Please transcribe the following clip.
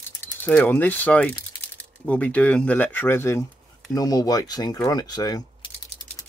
So on this side we'll be doing the Lex Resin normal white sinker on its own.